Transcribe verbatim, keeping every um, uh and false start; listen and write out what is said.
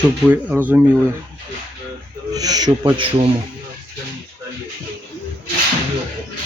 Щоб ви розуміли, що по чому.